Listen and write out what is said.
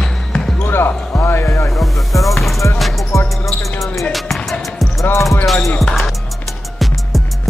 Góra, ajajaj, dobrze, szeroko, szerzej chłopaki, trochę niami. Brawo, Janik.